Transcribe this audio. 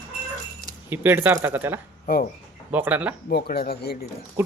ही पेंड चारता का त्याला? हो. बोकडांना? बोकड्याला, केडीला.